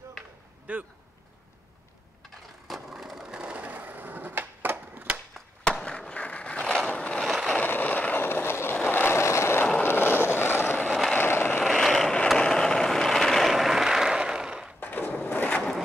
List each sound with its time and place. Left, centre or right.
0.7 s speech: right
2.9 s skateboard: centre; by 5.2 s right
5.6 s skateboard: centre
6.9 s vehicle: centre
7.2 s vehicle: centre
7.6 s vehicle: left
8.3 s vehicle: left
8.7 s vehicle: left
9.0 s vehicle: left
11.6 s vehicle: centre
14.8 s skateboard: left
15.2 s a sound: left